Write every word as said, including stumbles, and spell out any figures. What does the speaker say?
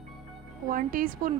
One teaspoon.